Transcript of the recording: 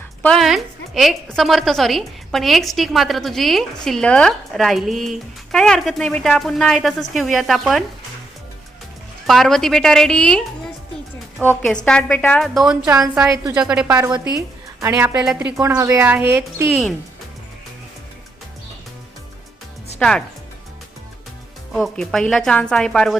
पण एक समर्थ, सॉरी, पण एक स्टिक मात्र तुझी शिल्लक राहिली. काही हरकत नाही बेटा, पुन्हा आहे तसंच ठेवूयात आपण. पार्वती बेटा, ready? Yes teacher. Okay, start बेटा. दोन चान्स आहेत तुझ्याकडे पार्वती आणि आपल्याला त्रिकोण हवे आहेत तीन. स्टार्ट. ओके, पहिला चान्स आहे पार्वती.